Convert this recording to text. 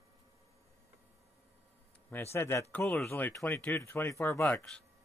And I said that cooler is only 22 to 24 bucks.